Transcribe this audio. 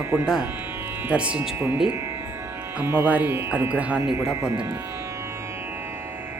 కాకుండా దర్శించుకోండి. అమ్మవారి అనుగ్రహాన్ని కూడా పొందండి.